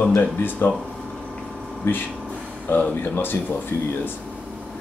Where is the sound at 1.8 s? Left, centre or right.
Left.